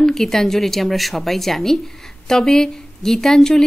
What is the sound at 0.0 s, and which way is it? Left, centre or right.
A woman's voice, centre.